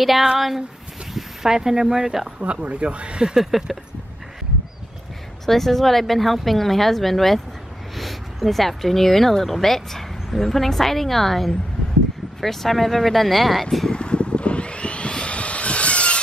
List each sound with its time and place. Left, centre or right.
0.0 s speech: centre
2.4 s speech: right
3.3 s a sound: centre
5.5 s speech: centre
13.9 s vehicle: left